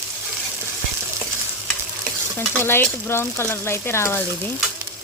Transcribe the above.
కొంచెం light brown కలర్లో అయితే రావాలి ఇది.